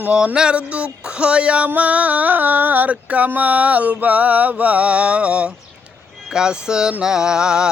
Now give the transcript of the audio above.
মনের দুঃখ আমার কামাল বাবা কাছে না।